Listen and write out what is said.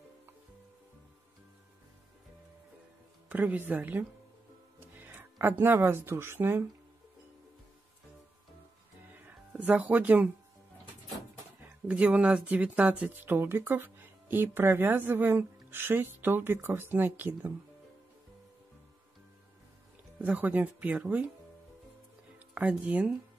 Провязали. 1 воздушная. Заходим, где у нас 19 столбиков, и провязываем 6 столбиков с накидом. Заходим в первый. 1,